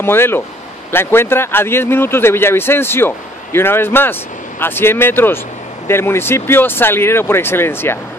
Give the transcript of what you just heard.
Modelo la encuentra a 10 minutos de Villavicencio y una vez más a 100 metros del municipio salinero por excelencia.